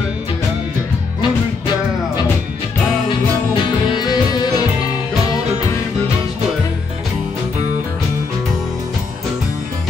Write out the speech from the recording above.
How you put me down? How long, baby, gonna treat me this way?